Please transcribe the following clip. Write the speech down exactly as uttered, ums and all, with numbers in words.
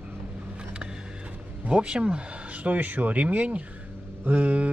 В общем, что еще? Ремень.